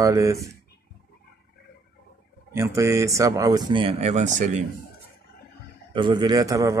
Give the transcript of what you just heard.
الثالث ينطي 7 و2، أيضا سليم. ال regulator.